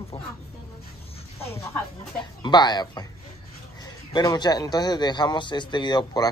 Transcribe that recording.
Estoy enojada con usted. Vaya, pues. Bueno, muchachos, entonces dejamos este video por acá.